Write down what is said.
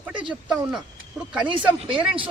ఒకటే చెప్తా ఉన్నా, ఇప్పుడు కనీసం పేరెంట్స్.